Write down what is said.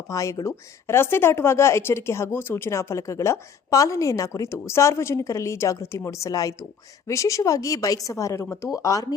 ಅಪಾಯಗಳು, ರಸ್ತೆ ದಾಟುವಾಗ ಎಚ್ಚರಿಕೆ ಹಾಗೂ ಸೂಚನಾ ಫಲಕಗಳ ಪಾಲನೆಯನ್ನ ಕುರಿತು ಸಾರ್ವಜನಿಕರಲ್ಲಿ ಜಾಗೃತಿ ಮೂಡಿಸಲಾಯಿತು. ವಿಶೇಷವಾಗಿ ಬೈಕ್ ಸವಾರರು ಮತ್ತು ಆರ್ಮಿ.